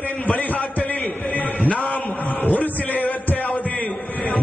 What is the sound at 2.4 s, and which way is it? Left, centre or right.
Heart sounds, left.